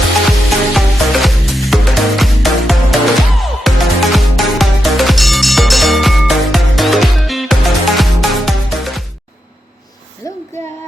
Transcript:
Hello guys!